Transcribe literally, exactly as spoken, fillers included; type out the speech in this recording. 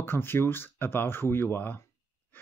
Confused about who you are.